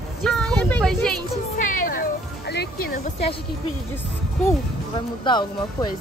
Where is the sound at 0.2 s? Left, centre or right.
Centre.